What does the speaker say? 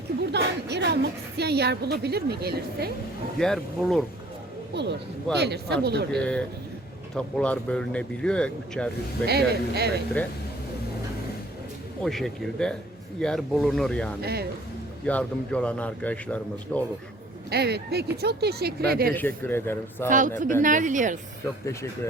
Peki buradan yer almak isteyen yer bulabilir mi gelirse? Yer bulur. Bulur. Var. Artık Gelirse bulur diyor. Tapular bölünebiliyor ya, üçer yüz, beşer yüz metre. O şekilde yer bulunur yani. Evet. Yardımcı olan arkadaşlarımız da olur. Evet. Peki çok teşekkür Ben ederiz. teşekkür ederim. Sağ olun efendim. Sağlıklı günler diliyoruz. Çok teşekkür ederim.